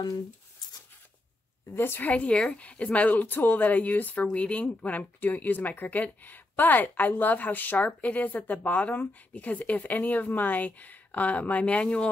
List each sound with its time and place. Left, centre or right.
1.7 s speech: left; by 12.1 s centre